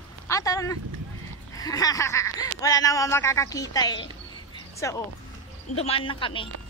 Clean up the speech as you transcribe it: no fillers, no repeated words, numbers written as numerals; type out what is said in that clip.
Ah, tara na. Wala na makakakita eh. So, dumaan na kami.